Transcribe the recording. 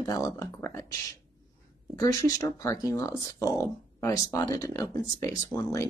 Develop a grudge. The grocery store parking lot was full, but I spotted an open space one lane.